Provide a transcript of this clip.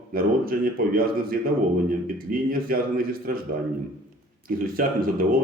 Народження пов'язане з задоволенням, і тління зв'язане зі стражданням. І з усяким задоволенням.